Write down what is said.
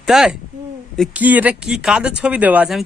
তাই? কি এটা কি কাদের ছবি দেওয়া আছে? আমি